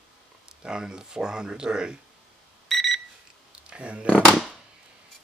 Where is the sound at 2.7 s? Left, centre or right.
Centre.